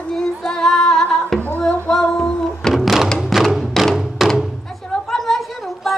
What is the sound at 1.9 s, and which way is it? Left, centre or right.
Music, centre.